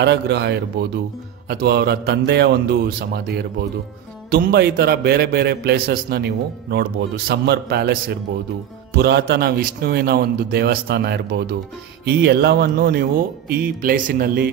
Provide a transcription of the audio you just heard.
ಕಾರಾಗೃಹ ಇರ್ಬೋದು, ಅಥವಾ ಅವರ ತಂದೆಯ ಒಂದು ಸಮಾಧಿ ಇರ್ಬೋದು. ತುಂಬ ಈ ಥರ ಬೇರೆ ಬೇರೆ ಪ್ಲೇಸಸ್ನ ನೀವು ನೋಡ್ಬೋದು. ಸಮ್ಮರ್ ಪ್ಯಾಲೇಸ್ ಇರ್ಬೋದು, ಪುರಾತನ ವಿಷ್ಣುವಿನ ಒಂದು ದೇವಸ್ಥಾನ ಇರ್ಬೋದು. ಈ ಎಲ್ಲವನ್ನು ನೀವು ಈ ಪ್ಲೇಸಿನಲ್ಲಿ.